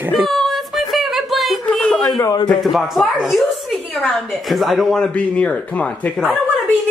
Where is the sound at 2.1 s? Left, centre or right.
Left.